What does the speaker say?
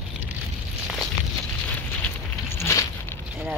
And